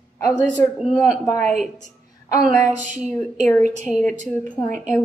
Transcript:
A lizard won't bite unless you irritate it to the point it